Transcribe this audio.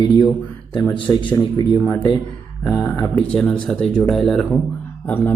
Video તેમજ શૈક્ષણિક video માટે આપણી ચેનલ સાથે જોડાયેલા રહો. આપના.